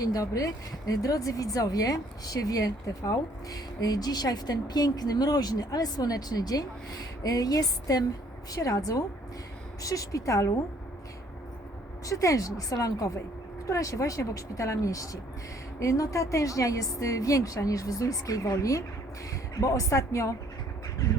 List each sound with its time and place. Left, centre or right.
0.0 s speech: left
12.0 s speech: left